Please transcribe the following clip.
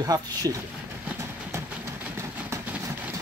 You have to shake it.